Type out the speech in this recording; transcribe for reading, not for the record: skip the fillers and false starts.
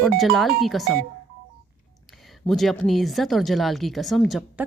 और जलाल की कसम, मुझे अपनी इज़्ज़त और जलाल की कसम, जब तक।